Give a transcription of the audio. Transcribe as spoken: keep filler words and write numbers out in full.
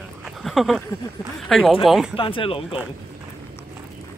係我講。單車佬講。